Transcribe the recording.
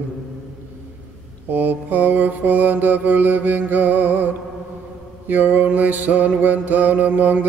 All-powerful and ever-living God, your only Son went down among the